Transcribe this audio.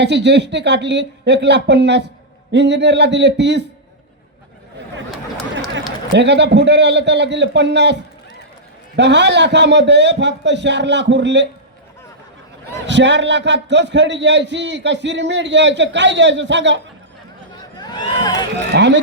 त्याची जीएसटी काटली 1,50,000, इंजिनियरला दिले 30, एखादा फुडर आला त्याला दिले 50. 10 लाखामध्ये फक्त 4 लाख उरले. 4 लाखात कस खडी घ्यायची का सिरमीट घ्यायचं, काय घ्यायचं सांगा. आम्ही.